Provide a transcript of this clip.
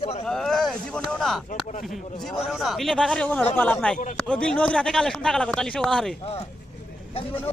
জীবনেও না, জীবনেও না। বিলে বাগারে কোনো লাভ নাই, ওই বিল নদীর হাতে কালেকশন থাকা লাগবে তাহলে সব আহারে। জীবনেও।